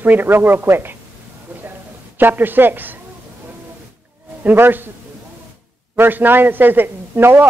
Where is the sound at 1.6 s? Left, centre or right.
Right.